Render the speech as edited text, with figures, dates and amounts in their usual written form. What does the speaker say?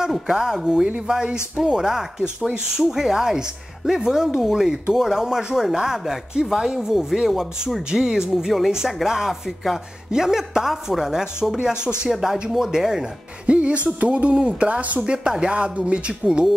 Kago, ele vai explorar questões surreais, levando o leitor a uma jornada que vai envolver o absurdismo, violência gráfica e a metáfora, né, sobre a sociedade moderna. E isso tudo num traço detalhado, meticuloso.